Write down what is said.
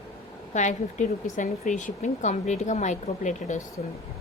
550 rupees అండి, free shipping. కంప్లీట్గా micro plated వస్తుంది.